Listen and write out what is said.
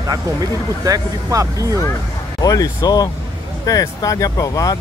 Da comida de boteco de Fabinho. Olha só, testado e aprovado.